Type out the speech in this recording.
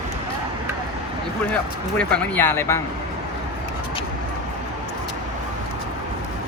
จะพูดให้ฟังว่ามียาอะไรบ้าง